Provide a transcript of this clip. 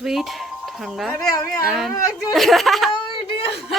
Sweet ঠান্ডা। আরে আমি।